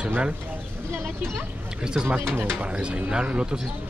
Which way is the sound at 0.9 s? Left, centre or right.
Right.